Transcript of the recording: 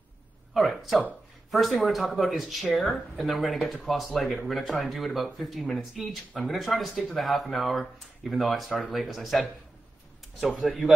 All right, so first thing we're gonna talk about is chair, and then we're gonna get to cross-legged. We're gonna try and do it about 15 minutes each. I'm gonna try to stick to the half an hour, even though I started late, as I said. So for you guys.